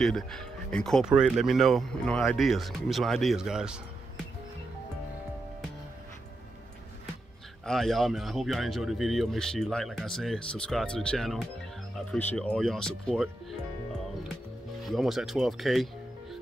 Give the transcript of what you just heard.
Incorporate, let me know, you know, ideas. Give me some ideas, guys. All right, y'all, man. I hope y'all enjoyed the video. Make sure you like I said, subscribe to the channel. I appreciate all y'all support. We're almost at 12K.